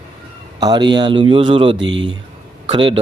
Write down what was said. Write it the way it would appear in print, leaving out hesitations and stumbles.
အာရီယန်လူမျိုးစုတို့သည် ခရစ်တ